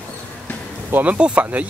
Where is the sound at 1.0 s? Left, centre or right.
Right.